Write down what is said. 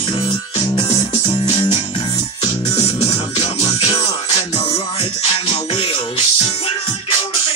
I've got my car and my ride and my wheels.